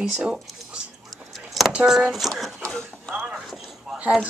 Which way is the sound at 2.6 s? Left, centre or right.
Centre.